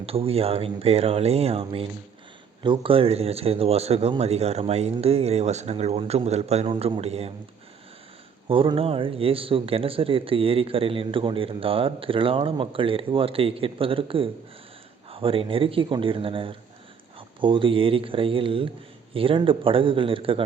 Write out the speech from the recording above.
தூயாவின் பெயராலே ஆமீன். லூக்கா எழுதின சேர்ந்த வாசகம், அதிகாரம் 5, இறை வசனங்கள் 1 முதல் 11 முடிய. ஒரு நாள் இயேசு கெனசரேத்து ஏரிக்கரையில் நின்று கொண்டிருந்தார். திரளான மக்கள் இறைவார்த்தையை கேட்பதற்கு அவரை நெருக்கிக் கொண்டிருந்தனர். அப்போது ஏரிக்கரையில் 2 படகுகள் நிற்க.